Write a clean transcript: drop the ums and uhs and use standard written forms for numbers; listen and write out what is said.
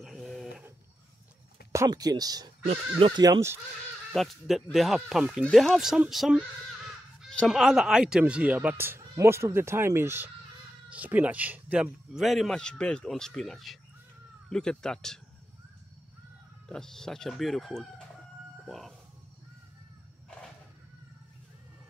Pumpkins, not yams. That they have pumpkin. They have some other items here, but most of the time is spinach. They are very much based on spinach. Look at that. That's such a beautiful, wow.